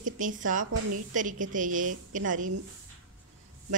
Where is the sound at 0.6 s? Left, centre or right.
Right.